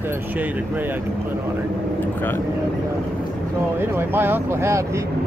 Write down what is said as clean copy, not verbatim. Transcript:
shade of gray I could put on her. Okay. And so anyway, my uncle had, he